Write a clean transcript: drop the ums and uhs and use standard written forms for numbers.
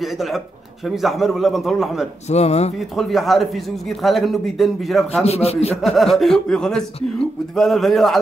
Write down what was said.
عيد الحب شميز أحمر ولا بنطلون أحمر. سلام. في يدخل في حارف في زوزقي يتخلك انه بيدن بيشرب خامر ما بي ويخلص وتبان الفنيله.